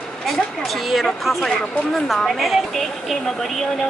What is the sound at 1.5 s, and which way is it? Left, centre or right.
Speech, left.